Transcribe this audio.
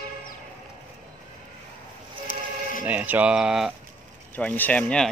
Đây, cho anh xem nhé.